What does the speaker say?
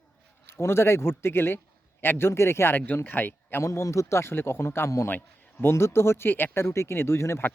কোনো জায়গায় ঘুরতে গেলে একজনকে রেখে আরেকজন খায়, এমন বন্ধুত্ব আসলে কখনো কাম্য নয়। বন্ধুত্ব হচ্ছে একটা রুটি কিনে দুইজনে ভাগ।